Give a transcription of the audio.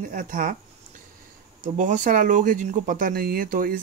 था। तो बहुत सारा लोग हैं जिनको पता नहीं है, तो इस।